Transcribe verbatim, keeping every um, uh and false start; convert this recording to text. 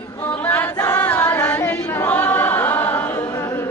Grand matin à la nuit noire.